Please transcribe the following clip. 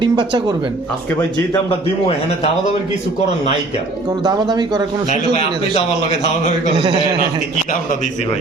ডিম বাচ্চা করবেন। আজকে ভাই যে দামটা দিমু, এখানে দামাদামির কিছু করার নাই কা। কোনো দামাদামি করার কোনো সুযোগ নেই। আপনি তো আমার লগে দামাদামি করেন, আজকে কি দামটা দিছি ভাই।